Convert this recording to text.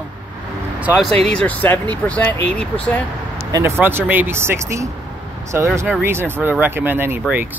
So I would say these are 70%, 80%, and the fronts are maybe 60. So there's no reason for to recommend any brakes.